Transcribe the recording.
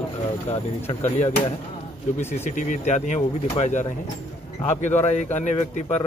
का निरीक्षण कर लिया गया है। जो भी सीसीटीवी इत्यादि हैं वो भी दिखवाए जा रहे हैं। आपके द्वारा एक अन्य व्यक्ति पर